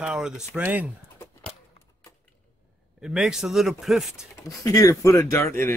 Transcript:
Power of the spring. It makes a little pift. Here, put a dart in it.